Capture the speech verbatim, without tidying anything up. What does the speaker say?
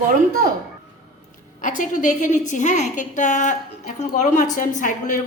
গরম তো, আচ্ছা একটু দেখে নিচ্ছি। হ্যাঁ, কেকটা এখনও গরম আছে, আমি সাইডগুলো এরকম।